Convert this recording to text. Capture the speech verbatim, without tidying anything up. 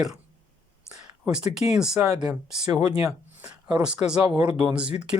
Ось такі інсайди сьогодні розказав Гордон. Звідки.